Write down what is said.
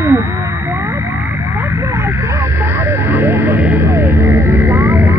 What? That's what I said.